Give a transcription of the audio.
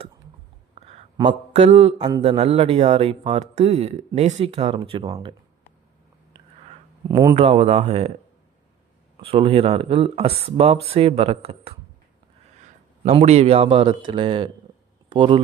மக்கள் அந்த நல்லடியாரை பார்த்து நேசிக்க ஆரம்பிச்சிடுவாங்க. மூன்றாவதாக சொல்கிறார்கள், அஸ்பாப் சே பரக்கத். நம்முடைய வியாபாரத்தில் பொருள்.